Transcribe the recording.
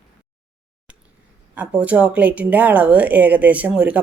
അപ്പോൾ ചോക്ലേറ്റിന്റെ അളവ് ഏകദേശം ഒരു കപ്പ്.